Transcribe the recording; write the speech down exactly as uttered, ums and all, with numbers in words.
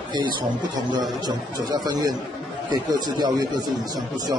可以从不同的九九家分院，可以各自调阅各自影像，不需要。